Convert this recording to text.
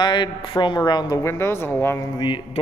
Chrome around the windows and along the